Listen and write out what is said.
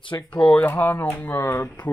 Tænk på, jeg har nogle.